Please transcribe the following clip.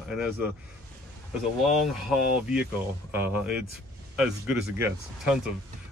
And as a long haul vehicle, it's as good as it gets. Tons of